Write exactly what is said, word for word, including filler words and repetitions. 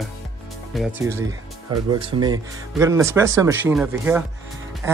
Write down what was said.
That's usually how it works for me. We've got an espresso machine over here.